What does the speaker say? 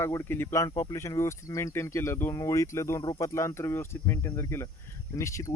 लागवड केली, plant population व्यवस्थित मेंटेन केलं, दोन ओळीतलं दोन रोपातलं अंतर व्यवस्थित मेंटेन जर केलं तर निश्चित.